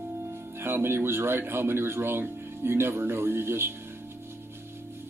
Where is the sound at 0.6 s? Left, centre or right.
Right.